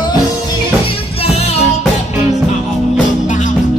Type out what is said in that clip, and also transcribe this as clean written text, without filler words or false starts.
That was all about.